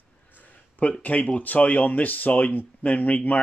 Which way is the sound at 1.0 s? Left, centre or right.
Left.